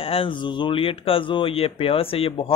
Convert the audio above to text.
And Juliet का जो ये पेयर्स है ये बहुत।